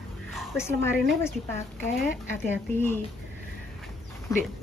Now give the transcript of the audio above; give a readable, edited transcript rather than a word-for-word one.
Wis, lemarine wis dipakai, hati-hati. Dek.